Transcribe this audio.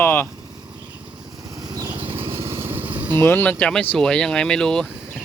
เหมือนมันจะไม่สวยยังไงไม่รู้